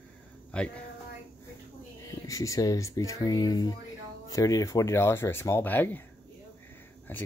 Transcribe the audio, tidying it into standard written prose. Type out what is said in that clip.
Like, she says between $30 to $40 for a small bag. Yep. That's